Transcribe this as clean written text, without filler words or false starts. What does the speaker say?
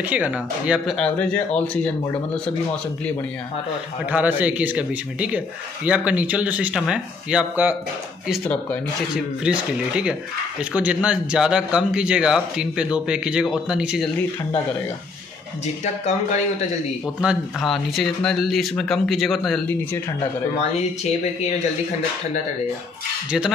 देखिएगा ना, ये आपका एवरेज है, all season mode है, मतलब सभी मौसम के लिए बढ़िया है। हाँ, तो 18 से 21 के बीच में, ठीक है। ये आपका नीचे जो सिस्टम है ये आपका इस तरफ का है, नीचे से फ्रिज के लिए, ठीक है। इसको जितना ज़्यादा कम कीजिएगा आप, 3 पे 2 पे कीजिएगा, उतना नीचे जल्दी ठंडा करेगा। जितना कम करेंगे उतना जल्दी, उतना, हाँ, नीचे जितना जल्दी इसमें कम कीजिएगा उतना जल्दी नीचे ठंडा करेगा। तो मान लीजिए 6 पे किए तो जल्दी ठंडा करेगा। जितना।